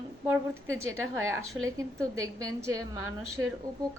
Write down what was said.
পরবর্তীতে যেটা হয় আসলে কিন্তু দেখবেন যে মানুষের উপকার।